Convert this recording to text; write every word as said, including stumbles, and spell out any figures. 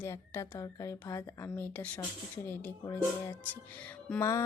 একটা তরকারি ভাত, আমি এটা সব কিছু রেডি করে দিয়ে যাচ্ছি। মা।